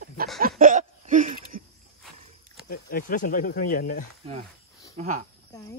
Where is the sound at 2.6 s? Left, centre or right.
Left.